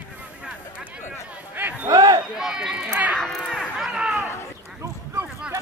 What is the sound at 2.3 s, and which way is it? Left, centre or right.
Run, centre.